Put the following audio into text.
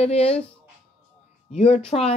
It is? You're trying.